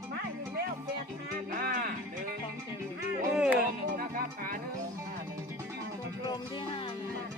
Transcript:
มาอีกแล้ว85 51 นะครับ51 กลมที่5